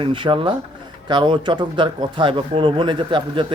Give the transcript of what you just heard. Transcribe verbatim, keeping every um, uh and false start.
ইনশাল্লাহ। কারো চটকদার কথায় বা প্রলোভনে যাতে আপনি যাতে।